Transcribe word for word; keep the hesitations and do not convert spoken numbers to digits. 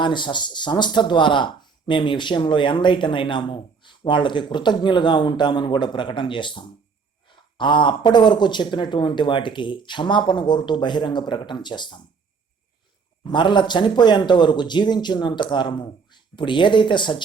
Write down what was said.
సంస్థ ద్వారా మేము ఈ విషయంలో ఎన్లైటన్ అయినాము, వాళ్ళకి కృతజ్ఞులుగా ఉంటామని కూడా ప్రకటన చేస్తాము. ఆ అప్పటి వరకు చెప్పినటువంటి వాటికి క్షమాపణ కోరుతూ బహిరంగ ప్రకటన చేస్తాము. మరల చనిపోయేంత వరకు, జీవించున్నంత కాలము ఇప్పుడు ఏదైతే సత్య.